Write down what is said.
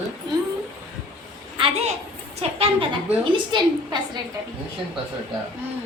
అదే చెప్పాను కదా, ఇన్స్టెంట్ పెసరట్టు అని. ఇన్స్టెంట్ పెసరట్ట.